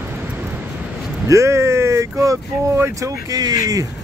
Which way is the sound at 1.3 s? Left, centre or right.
Right.